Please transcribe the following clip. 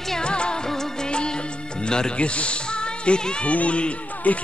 क्या हो गई। नरगिस, एक फूल एक।